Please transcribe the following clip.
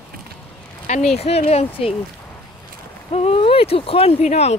อันนี้คือเรื่องจริง โอ้ย ทุกคนพี่น้อง